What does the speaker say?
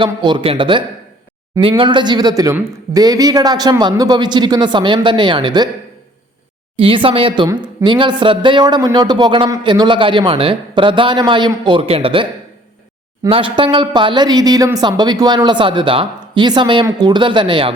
ഓർക്കേണ്ടത്. നിങ്ങളുടെ ജീവിതത്തിലും ദേവീകടാക്ഷം വന്നു ഭവിച്ചിരിക്കുന്ന സമയം തന്നെയാണിത്. ഈ സമയത്തും നിങ്ങൾ ശ്രദ്ധയോടെ മുന്നോട്ട് പോകണം എന്നുള്ള കാര്യമാണ് പ്രധാനമായും ഓർക്കേണ്ടത്. നഷ്ടങ്ങൾ പല രീതിയിലും സംഭവിക്കുവാനുള്ള സാധ്യത ഈ സമയം കൂടുതൽ തന്നെയാകും.